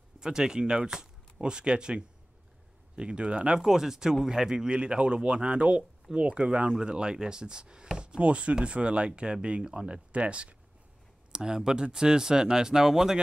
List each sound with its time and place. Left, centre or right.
0.2 s speech: centre
3.5 s speech: centre
8.2 s speech: right
11.3 s speech: centre